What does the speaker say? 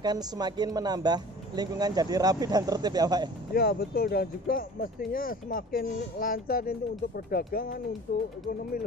Akan semakin menambah lingkungan jadi rapi dan tertib ya, Pak. Ya betul, dan juga mestinya semakin lancar ini untuk perdagangan, untuk ekonomi.